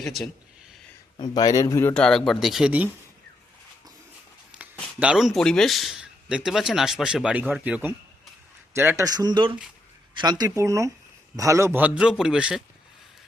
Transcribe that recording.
দেখেছেন, আমি বাইরের ভিডিওটা আরেকবার দেখিয়ে দিই। দারুণ পরিবেশ দেখতে পাচ্ছেন, আশপাশে বাড়িঘর কীরকম। যারা একটা সুন্দর শান্তিপূর্ণ ভালো ভদ্র পরিবেশে।